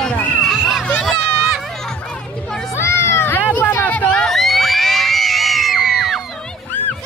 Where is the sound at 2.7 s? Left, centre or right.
Left.